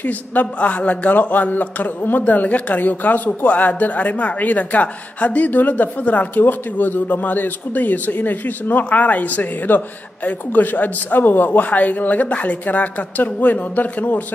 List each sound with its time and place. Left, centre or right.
0.0 s speech: left